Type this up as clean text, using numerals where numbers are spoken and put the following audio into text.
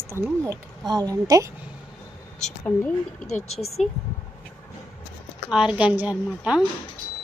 ఎవరికి కావాలంటే చెప్పండి. ఇది వచ్చేసి ఆర్గంజా అనమాట.